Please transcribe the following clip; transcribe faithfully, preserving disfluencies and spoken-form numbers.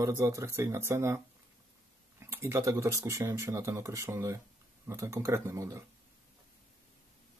Bardzo atrakcyjna cena i dlatego też skusiłem się na ten określony, na ten konkretny model.